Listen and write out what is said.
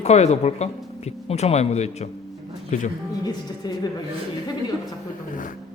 비커에도 볼까? 엄청 많이 묻어있죠. 그죠? 이게 진짜 제일 대박이에요. 여기 세빈이가 잡고 있던 거.